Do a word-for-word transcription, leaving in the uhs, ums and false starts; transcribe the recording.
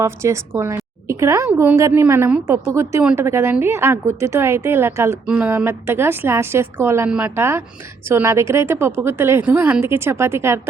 Of చేసుకోవాలండి. ఇక్కడ గోంగూరని మనం పప్పు గుత్తి ఉంటుంది కదండి, ఆ గుత్తితో అయితే ఇలా కల్ మెత్తగా స్లాష్ చేసుకోవాలన్నమాట. సో నా దగ్గర అయితే పప్పు గుత్తి లేదు, అందుకే చపాతీ కర్రతో.